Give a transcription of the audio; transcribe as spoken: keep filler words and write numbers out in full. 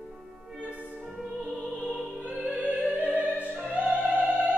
(no speech)